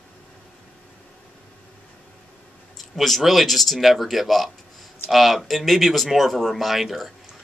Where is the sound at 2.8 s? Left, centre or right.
Centre.